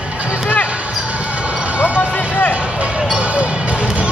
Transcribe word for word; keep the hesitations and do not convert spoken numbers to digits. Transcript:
继续，我们继续。